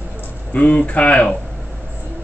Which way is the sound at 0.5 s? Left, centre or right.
Left.